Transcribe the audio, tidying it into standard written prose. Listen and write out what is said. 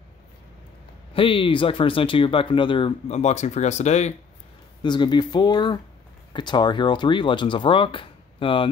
Hey, Zach Furnace 92, you're back with another unboxing for you guys today. This is going to be for Guitar Hero 3 Legends of Rock.